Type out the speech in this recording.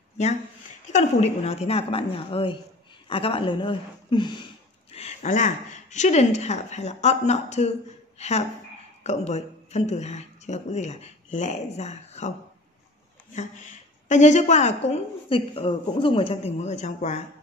Nhá. Thế còn phủ định của nó thế nào các bạn nhỏ ơi? À, các bạn lớn ơi. Đó là shouldn't have hay là ought not to have cộng với phân từ hai. Chúng ta cũng gì là lẽ ra không. Nhá. Và nhớ cho qua là cũng dùng ở trong tình huống ở trong quá.